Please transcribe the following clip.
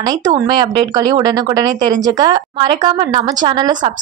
அனைத்து உண்மை அப்டேட்களையும் உடனுக்குடனே தெரிஞ்சுக்க மறக்காம நம்ம சேனலை.